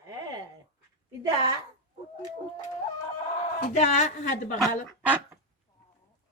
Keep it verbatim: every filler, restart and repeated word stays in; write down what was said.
He. Bir daha. Bir daha hadi bakalım.